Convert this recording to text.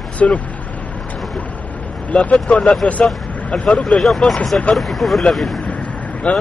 C'est nous. La fait qu'on a fait ça, Al-Farouk, les gens pensent que c'est Al-Farouk qui couvre la ville. Hein?